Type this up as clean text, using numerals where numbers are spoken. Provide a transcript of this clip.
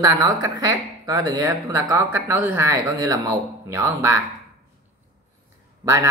Ta nói cách khác, có nghĩa chúng ta có cách nói thứ hai, có nghĩa là 1 nhỏ hơn 3. Bài.